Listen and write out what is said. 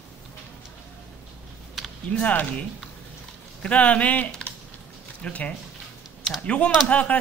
임사하기. 그 다음에 이렇게. 자, 요것만 파악하시면.